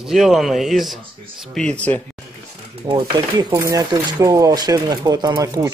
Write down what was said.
Сделаны из спицы. Вот таких у меня крючков волшебных вот она куча.